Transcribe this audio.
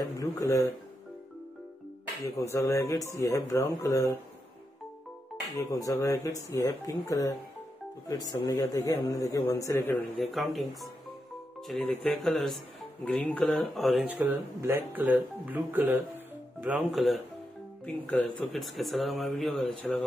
Blue colour. ये कौन सा कलर है किड्स? ये है ब्राउन कलर। ये कौन सा कलर है किड्स? ये है पिंक कलर। तो किड्स हमने क्या देखे? हमने देखे 1 से लेकर 20 काउंटिंग्स। चलिए देखते हैं colours. Green colour, orange colour, black colour, blue colour, brown colour, pink colour. तो किड्स कैसा लगा हमारा वीडियो? अगर अच्छा लगा।